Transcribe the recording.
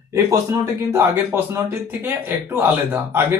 এই প্রশ্নটি কিন্তু আগের প্রশ্নটির থেকে একটু আলাদা। আগের